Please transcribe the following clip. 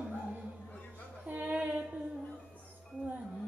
Happens when.